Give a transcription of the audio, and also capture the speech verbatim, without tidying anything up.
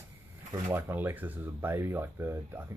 From like when Alexis was a baby, like the, I think.